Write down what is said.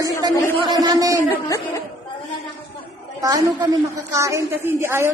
Kita namin. Paano kami makakain kasi hindi ayaw.